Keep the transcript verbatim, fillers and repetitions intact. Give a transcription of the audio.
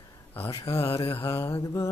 আশার হাত।